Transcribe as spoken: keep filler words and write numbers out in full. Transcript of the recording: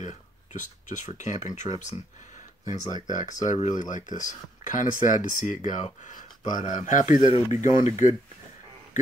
Just, just for camping trips and things like that, because I really like this. Kind of sad to see it go, but I'm happy that it'll be going to good,